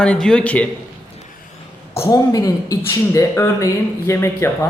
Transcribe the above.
Hani diyor ki kombinin içinde örneğin yemek yapan.